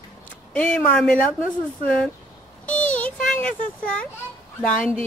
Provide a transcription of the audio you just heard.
Marmelat nasılsın? İyi, sen nasılsın? Ben de.